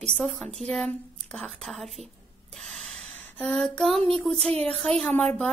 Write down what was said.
Այդպիսով խնդիրը կհաղթահարվի։ Կամ միգուցե երեխայի համար։